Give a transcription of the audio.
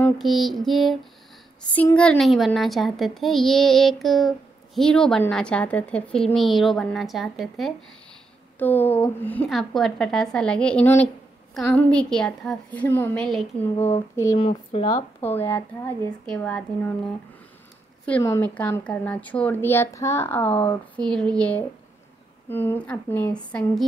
कि ये सिंगर नहीं बनना चाहते थे, ये एक हीरो बनना चाहते थे, फिल्मी हीरो बनना चाहते थे। तो आपको अटपटा सा लगे, इन्होंने काम भी किया था फिल्मों में, लेकिन वो फिल्म फ्लॉप हो गया था, जिसके बाद इन्होंने फिल्मों में काम करना छोड़ दिया था। और फिर ये अपने संगीत।